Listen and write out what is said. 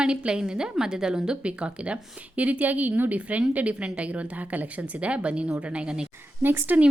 ಮಣಿ plain ಇದೆ, ಮಧ್ಯದಲ್ಲಿ ಒಂದು ಪಿಕಾಕ್ ಇದೆ. ಈ ರೀತಿಯಾಗಿ ಇನ್ನೂ ಡಿಫ್ರೆಂಟ್ ಡಿಫ್ರೆಂಟ್ ಆಗಿರುವಂತಹ ಕಲೆಕ್ಷನ್ಸ್ ಇದೆ. ಬನ್ನಿ ನೋಡೋಣ ಈಗ. ನೆಕ್ಸ್ಟ್ ನೀವು.